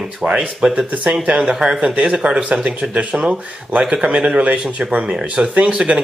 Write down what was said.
Twice, but at the same time, the Hierophant is a card of something traditional, like a committed relationship or marriage. So things are going to